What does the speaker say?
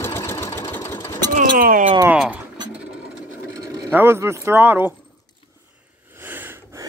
Oh, that was the throttle.